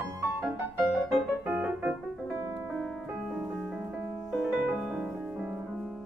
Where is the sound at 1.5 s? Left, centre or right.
Right.